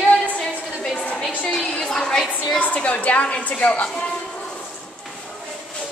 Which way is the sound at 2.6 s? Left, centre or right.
Left.